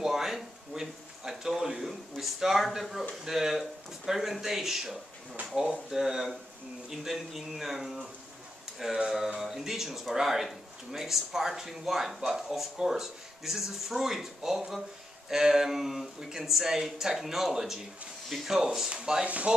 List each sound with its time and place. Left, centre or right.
0.0 s a sound: centre
3.3 s speech: centre
19.2 s speech: right